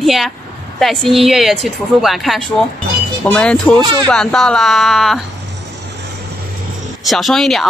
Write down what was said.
今天带欣欣、月月去图书馆看书。我们图书馆到啦，小声一点啊。